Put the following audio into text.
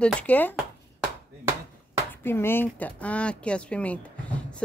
De quê? Pimenta. De pimenta. Ah, aqui as pimentas.